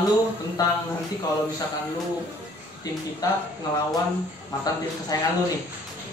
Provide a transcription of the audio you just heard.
Lu tentang nanti kalau misalkan lu tim kita ngelawan mantan tim kesayangan lu nih.